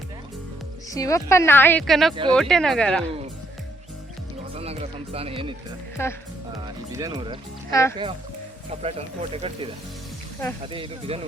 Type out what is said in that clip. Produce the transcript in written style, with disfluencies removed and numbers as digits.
ಶಿವಪ್ಪ ನಾಯಕನ ಕೋಟೆ ನಗರ. ಈ ಹೊಸನಗರ ಸಂಸ್ಥಾನ ಏನಿತ್ತು, ಈ ಬಿದನೂರು ಸಪ್ರೇಟ್ ಒಂದು ಕೋಟೆ ಕಟ್ಟಿದೆ. ಅದೇ ಇದು ಬಿದನೂರು.